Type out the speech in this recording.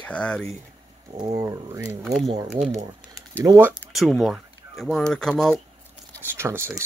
Caddy. Boring. One more. One more. You know what? Two more. They wanted to come out. Just trying to say.